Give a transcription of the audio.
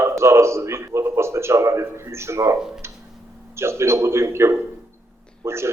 Зараз від водопостачання відключено частину будинків по.